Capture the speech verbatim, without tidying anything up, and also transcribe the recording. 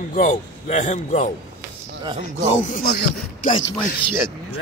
Go. Let him go. Let him go. Go fucking, that's my shit.